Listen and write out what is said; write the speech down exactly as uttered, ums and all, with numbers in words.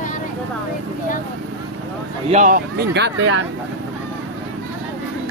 Iya, minggat ya.